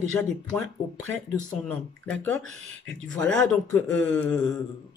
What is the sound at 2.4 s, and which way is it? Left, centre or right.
Speech, right.